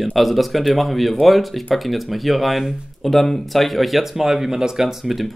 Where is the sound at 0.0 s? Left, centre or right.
Centre.